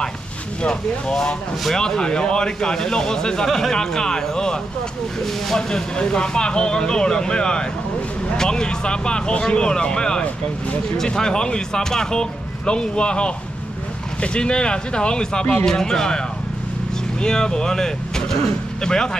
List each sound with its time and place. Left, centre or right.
0.6 s speech: left
3.4 s speech: centre
3.7 s speech: centre
5.2 s speech: centre
5.8 s speech: left
17.2 s speech: centre